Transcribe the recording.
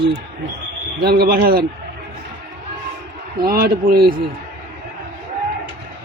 যান গা, বাসা যান। এটা পড়ে গেছে।